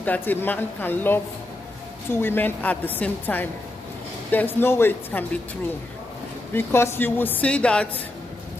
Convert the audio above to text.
That a man can love two women at the same time. There's no way it can be true, because you will see that.